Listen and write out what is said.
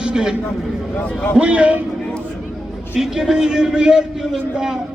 Bu yıl 2024 yılında.